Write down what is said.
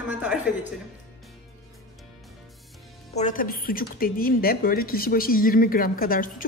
Hemen tarife geçelim. Bu arada tabii sucuk dediğimde böyle kişi başı 20 gram kadar sucuk.